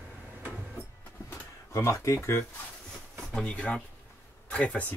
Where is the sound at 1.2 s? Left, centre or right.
Left.